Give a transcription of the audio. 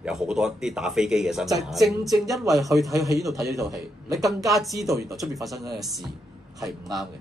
有好多啲打飛機嘅新聞。就係正正因為去睇戲院度睇咗呢套戲，你更加知道原來出邊發生緊嘅事係唔啱嘅。